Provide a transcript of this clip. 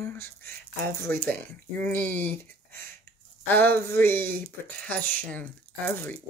Everything. You need every protection everywhere.